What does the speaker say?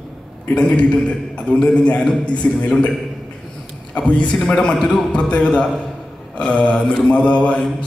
ഇടം കിട്ടിയിട്ടുണ്ട്. അതുകൊണ്ട് തന്നെ ഞാനും ഈ സിനിമയിലുണ്ട്. അപ്പോൾ ഈ സിനിമയുടെ മറ്റൊരു പ്രത്യേകത, നിർമ്മാതാവായും